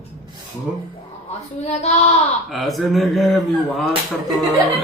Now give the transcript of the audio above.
हो. हसू नका. असं नाही काय, मी वास करतो.